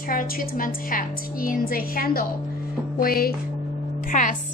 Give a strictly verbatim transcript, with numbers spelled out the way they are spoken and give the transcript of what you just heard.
Treatment head in the handle. We press.